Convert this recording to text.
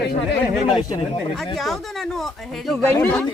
ಅದು ಯಾವುದು ನಾನು ಹೇಳಿ.